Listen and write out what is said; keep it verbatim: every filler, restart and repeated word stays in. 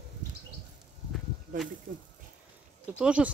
Барбекю. Ты тоже?